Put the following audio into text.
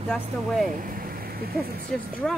Dust away because it's just dry.